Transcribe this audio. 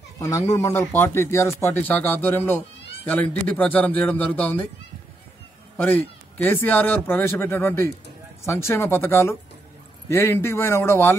మన నంగునూరు మండల party TRS party శాఖ ఆధ్వర్యంలో ఇలా ఇంటింటి ప్రచారం చేయడం జరుగుతూ ఉంది. మరి కేసీఆర్ గారు ప్రవేశపెట్టినటువంటి సంక్షేమ పథకాలు ఏ ఇంటికి పోయినా కూడా వాళ్ళే.